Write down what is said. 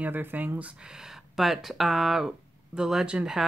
other things. But the legend has